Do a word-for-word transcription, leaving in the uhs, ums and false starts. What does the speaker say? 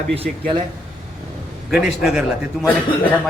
अभिषेक केलाय गणेश नगरला, ते तुम्हाला.